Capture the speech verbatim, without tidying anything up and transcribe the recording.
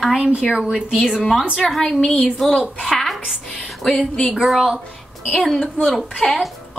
I am here with these Monster High Minis little packs with the girl and the little pet.